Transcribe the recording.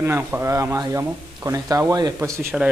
Una enjuagada más, digamos, con esta agua y después sí ya le